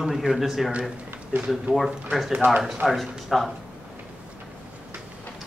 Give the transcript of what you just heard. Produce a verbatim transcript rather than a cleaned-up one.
Here in this area is the dwarf crested iris, Iris cristata.